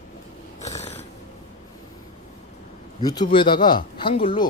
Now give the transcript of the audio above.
유튜브에다가 한글로.